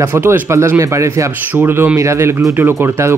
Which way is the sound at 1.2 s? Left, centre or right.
Right.